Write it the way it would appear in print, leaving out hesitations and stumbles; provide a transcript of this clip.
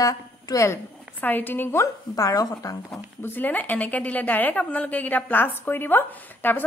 12, 4 3 গুণ 12%। বুজিলেনে? এনেকে দিলে ডাইৰেক্ট আপোনালোকে এইকেইটা প্লাছ কৰি দিব। তাৰপিছত।